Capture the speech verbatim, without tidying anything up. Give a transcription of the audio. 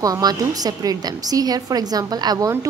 Comma to separate them. See here, for example, I want to